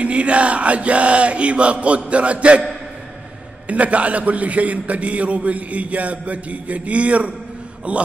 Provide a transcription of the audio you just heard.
عجائب قدرتك، إنك على كل شيء قدير، بالإجابة جدير.